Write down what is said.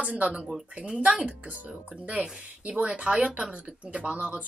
진다는 걸 굉장히 느꼈어요. 근데 이번에 다이어트 하면서 느낀 게 많아가지고.